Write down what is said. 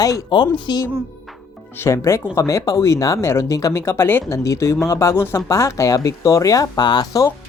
Omsim! Siyempre, kung kami pauwi na, meron din kaming kapalit. Nandito yung mga bagong sampaha, kaya Victoria, pasok!